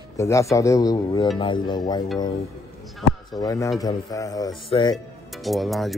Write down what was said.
Because I saw that it was real nice little white robe. So right now I'm trying to find her a set or a lingerie.